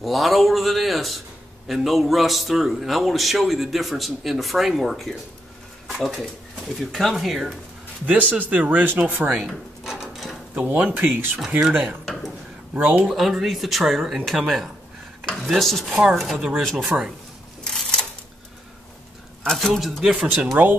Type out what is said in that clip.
A lot older than this, and no rust through. And I want to show you the difference in the framework here. Okay, if you come here, this is the original frame. The one piece from here down, rolled underneath the trailer and come out. This is part of the original frame. I told you the difference in roll.